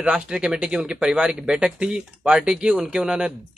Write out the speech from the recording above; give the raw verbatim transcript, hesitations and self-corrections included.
राष्ट्रीय कमेटी की उनकी पारिवारिक बैठक थी पार्टी की, उनके उन्होंने।